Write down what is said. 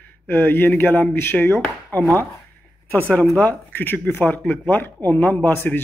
Yeni gelen bir şey yok ama tasarımda küçük bir farklılık var. Ondan bahsedeceğim.